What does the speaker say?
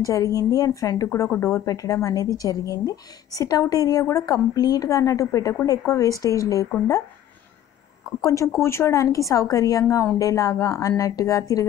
జరిగింది. And front కూడా ఒక డోర్ పెట్టడం అనేది జరిగింది. సిట్అవుట్ ఏరియా కూడా కంప్లీట్గా అన్నట్టు పెట్టకుండా ఎక్కువ వేస్టేజ్ లేకుండా కొంచెం కూర్చోవడానికి సౌకర్యంగా ఉండేలాగా అన్నట్టుగా.